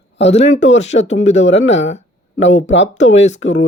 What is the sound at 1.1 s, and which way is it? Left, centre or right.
Speech, left.